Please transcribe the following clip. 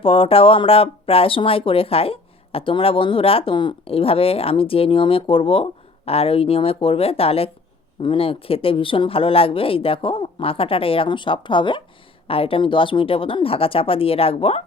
পরোটাও আমরা প্রায় সময় করে খাই। আর তোমরা বন্ধুরা এইভাবে আমি যে নিয়মে করব আর ওই নিয়মে করবে, তাহলে মানে খেতে ভীষণ ভালো লাগবে। এই দেখো মাখাটা এরকম সফট হবে। আর এটা আমি 10 মিনিটের মতন ঢাকা চাপা দিয়ে রাখবো।